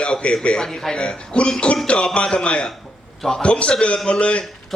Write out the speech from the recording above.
โอเคโอเค สวัสดีใครเลย คุณจอบมาทำไมอ่ะ จอบ ผมเสดิร์ดหมดเลย